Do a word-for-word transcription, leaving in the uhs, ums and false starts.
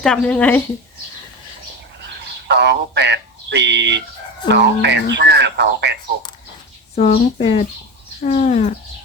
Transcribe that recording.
จำยังไง สองแปดสี่สองแปดห้าสองแปดหก สองแปดห้า